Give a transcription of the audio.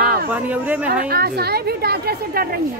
बहनियौरे में है। आशाएं भी डॉक्टर से डर रही हैं।